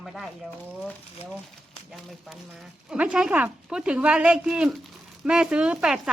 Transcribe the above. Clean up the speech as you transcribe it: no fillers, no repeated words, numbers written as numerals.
ไม่ได้อีกแล้วเดี๋ยวยังไม่ฟันมา ไม่ใช่ค่ะ พูดถึงว่าเลขที่แม่ซื้อ